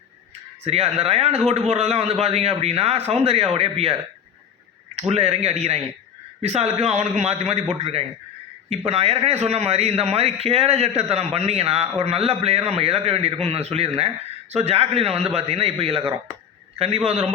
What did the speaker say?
சரியா? இந்த ரயானுக்கு ஓட்டு போடுறதெல்லாம் வந்து பார்த்தீங்க அப்படின்னா சௌந்தர்யாவுடைய பிஆர் உள்ளே இறங்கி அடிக்கிறாங்க. விஷாலுக்கும் அவனுக்கும் மாற்றி மாற்றி போட்டுருக்காங்க. இப்போ நான் ஏற்கனவே சொன்ன மாதிரி இந்த மாதிரி கேடகெட்டத்தனம் பண்ணிங்கன்னா ஒரு நல்ல பிளேயர் நம்ம இழக்க வேண்டியிருக்கும்னு நான் சொல்லியிருந்தேன். ஸோ ஜாக்லினை வந்து பார்த்தீங்கன்னா இப்போ இழக்கிறோம். கண்டிப்பாக வந்து ரொம்ப.